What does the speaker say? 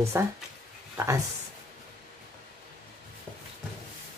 Sa taas.